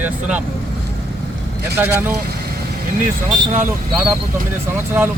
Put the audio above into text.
చేస్తున్నాం. ఎంతగానో ఎన్ని సంవత్సరాలు, దాదాపు 9 సంవత్సరాలు.